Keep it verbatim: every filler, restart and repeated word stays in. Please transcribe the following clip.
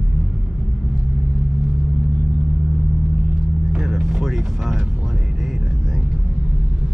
I got a forty-five one eight eight, I think.